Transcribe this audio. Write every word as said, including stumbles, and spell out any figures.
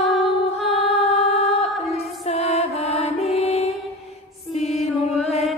Rauhaa ystäväni sinulle.